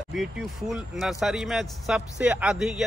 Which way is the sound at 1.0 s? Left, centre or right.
Centre.